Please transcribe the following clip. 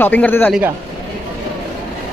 Shopping करते झाली का?